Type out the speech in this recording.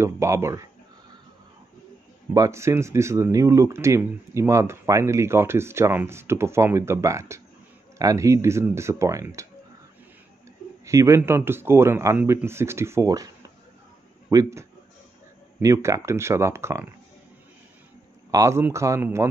Of Babar. But since this is a new look team, Imaad finally got his chance to perform with the bat, and he didn't disappoint. He went on to score an unbeaten 64 with new captain Shadab Khan. Azam Khan.